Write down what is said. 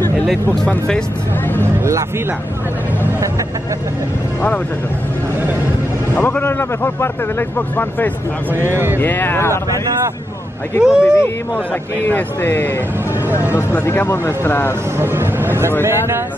El Xbox Fan Fest, la fila. Hola, muchachos. ¿A poco no es la mejor parte del Xbox Fan Fest? Yeah. Aquí convivimos, aquí nos platicamos nuestras penas.